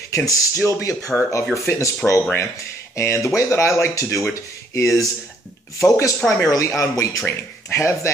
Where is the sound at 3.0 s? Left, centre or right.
Left.